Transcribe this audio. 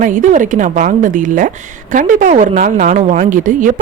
ஆனால் இது வரைக்கும் நான் வாங்கினது இல்லை. கண்டிப்பாக ஒரு நாள் நானும் வாங்கிட்டு.